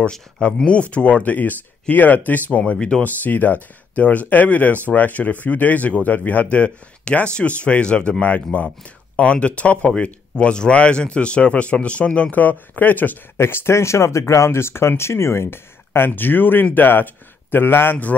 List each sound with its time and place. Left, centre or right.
0.1 s speech: centre
3.0 s speech: left
13.4 s a man's voice: left